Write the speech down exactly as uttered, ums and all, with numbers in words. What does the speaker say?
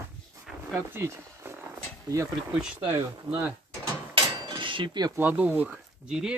Коптить я предпочитаю на щепе плодовых деревьев.